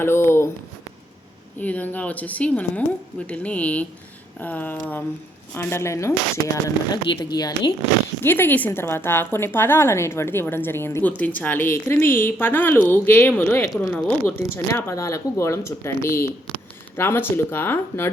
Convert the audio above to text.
ఈ విధంగా వచ్చేసి మనము వీటిని అండర్లైన్ చేయాలన్నమాట. గీత గీయాలి. గీత గీసిన తర్వాత కొన్ని పదాలు అనేటువంటిది ఇవ్వడం జరిగింది, గుర్తించాలి. క్రింది పదాలు గేయములు ఎక్కడున్నావో గుర్తించండి. ఆ పదాలకు గోళం చుట్టండి. రామచిలుక, నడు.